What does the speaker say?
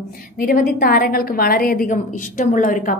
നിരവധി താരങ്ങൾക്ക് വളരെയധികം ഇഷ്ടമുള്ള ഒരു